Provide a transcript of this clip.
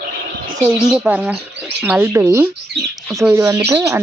So இங்கே பாருங்கள் mulberry. So இது வந்துட்டு.